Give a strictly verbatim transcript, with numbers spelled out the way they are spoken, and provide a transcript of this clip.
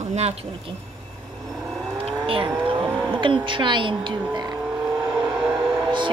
Oh, now it's working. And um, we're gonna try and do that.